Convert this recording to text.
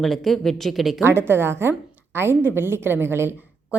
உங்களுக்கு வெற்றி கிடைக்கும். அடுத்ததாக 5 வெள்ளிக்கிழமைகளில்.